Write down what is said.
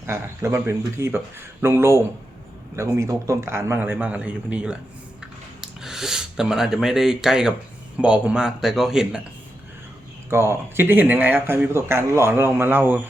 แล้วมันเป็นพื้นที่แบบโล่งๆ แล้วก็มีต้นตาลบ้างอะไรบ้างอะไรอยู่ที่นี่แหละ แต่มันอาจจะไม่ได้ใกล้กับบ่อผมมาก แต่ก็เห็นนะ ก็คิดได้เห็นยังไงครับ ใครมีประสบการณ์หลอนก็ลองมาเล่า